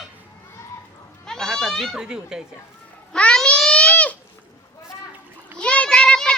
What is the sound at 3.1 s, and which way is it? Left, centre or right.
Babbling, centre.